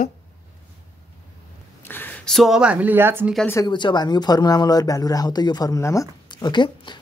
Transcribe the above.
So अब हामीले याच निकालिसकेपछि अब हामी यो फर्मुलामा लगेर भ्यालु राखौँ त यो फर्मुलामा। ओके।